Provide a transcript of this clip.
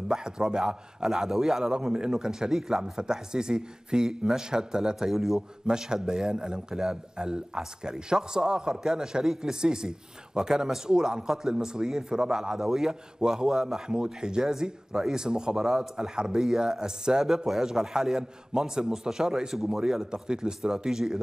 مذبحة رابعة العدوية، على الرغم من أنه كان شريك لعبد الفتاح السيسي في مشهد 3 يوليو، مشهد بيان الانقلاب العسكري. شخص آخر كان شريك للسيسي وكان مسؤول عن قتل المصريين في رابعة العدوية وهو محمود حجازي، رئيس المخابرات الحربية السابق، ويشغل حاليا منصب مستشار رئيس الجمهورية للتخطيط الاستراتيجي.